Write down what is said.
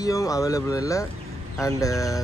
Available இல்லை. And.